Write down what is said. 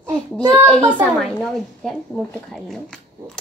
Di Elisa Maino, vedete? Molto carino.